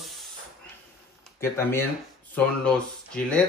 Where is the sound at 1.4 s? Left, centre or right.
Centre.